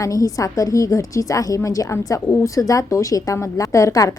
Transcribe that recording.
आणि ही साखर ही घरचीच आहे, म्हणजे आमचा ऊस जातो शेतामधला, तर.